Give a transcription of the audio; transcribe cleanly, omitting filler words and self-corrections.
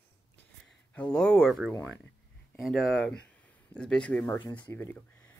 Hello everyone, and this is basically an emergency video.